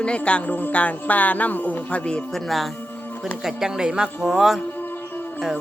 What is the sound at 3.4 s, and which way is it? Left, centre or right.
Music, centre.